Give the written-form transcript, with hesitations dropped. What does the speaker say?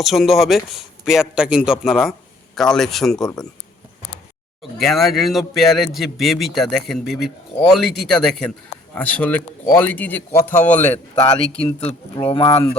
পছন্দ হবে পেয়ারটা কিন্তু আপনারা কালেকশন করবেন। গ্যানাড্রিনো পেয়ারের যে বেবিটা দেখেন, বেবির কোয়ালিটিটা দেখেন, আসলে কোয়ালিটি যে কথা বলে তারই কিন্তু প্রমাণ।